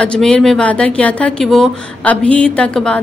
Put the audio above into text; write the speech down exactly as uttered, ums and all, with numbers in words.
अजमेर में वादा किया था कि वो अभी तक।